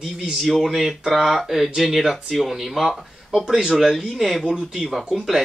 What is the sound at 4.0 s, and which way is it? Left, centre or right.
Speech, centre.